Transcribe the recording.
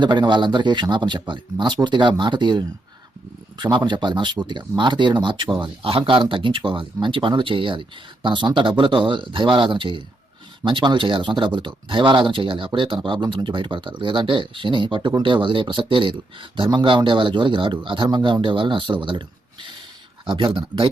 పడిన వాళ్ళందరికీ క్షమాపణ చెప్పాలి. మనస్ఫూర్తిగా మాట తీరు క్షమాపణ చెప్పాలి. మనస్ఫూర్తిగా మాట తీరును మార్చుకోవాలి. అహంకారం తగ్గించుకోవాలి. మంచి పనులు చేయాలి. తన సొంత డబ్బులతో దైవారాధన చేయాలి. మంచి పనులు చేయాలి. సొంత డబ్బులతో దైవారాధన చేయాలి. అప్పుడే తన ప్రాబ్లమ్స్ నుంచి బయటపడతారు. లేదంటే శని పట్టుకుంటే వదిలే ప్రసక్తే లేదు. ధర్మంగా ఉండే వాళ్ళ జోలికి రాడు. అధర్మంగా ఉండే వాళ్ళని అస్సలు వదలడు. అభ్యర్థన.